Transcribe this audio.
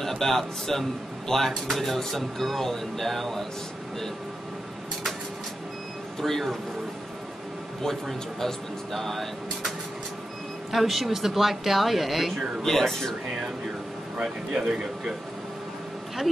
About some black widow, some girl in Dallas that three of her boyfriends or husbands died. Oh, she was the Black Dahlia, eh? Put your, relax your hand, your right hand. Yeah, there you go. Good. How do